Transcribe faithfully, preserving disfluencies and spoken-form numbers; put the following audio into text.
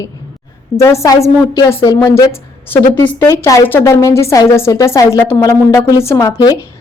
जर साईज मोठी असेल, म्हणजेच सदोतीस ते चाळीसच्या दरम्यान जी साईज असेल, त्या साईजला तुम्हाला मुंडाखोलीचं माप हे.